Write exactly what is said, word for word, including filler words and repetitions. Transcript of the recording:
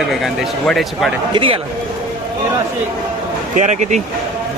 कांद्याची वड्याची पाड्या किती गेला? तेरा किती?